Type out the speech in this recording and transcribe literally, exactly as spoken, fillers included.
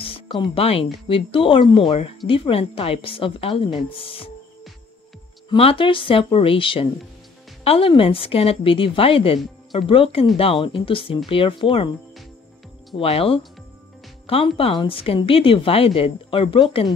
Combined with two or more different types of elements. Matter separation. Elements cannot be divided or broken down into simpler form, while compounds can be divided or broken.